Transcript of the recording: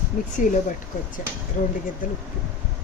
మిక్సీలో పట్టుకొచ్చా 2 గిద్దలు ఉప్పు.